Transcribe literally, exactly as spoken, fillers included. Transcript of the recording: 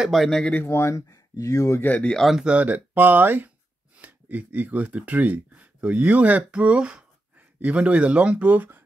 By negative one, you will get the answer that pi is equals to three. So you have proof, even though it's a long proof,